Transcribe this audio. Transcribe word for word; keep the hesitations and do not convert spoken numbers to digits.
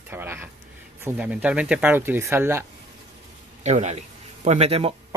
Esta baraja, fundamentalmente para utilizarla Eulalie. Pues metemos.